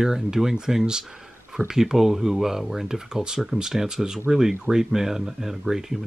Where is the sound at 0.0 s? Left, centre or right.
Centre.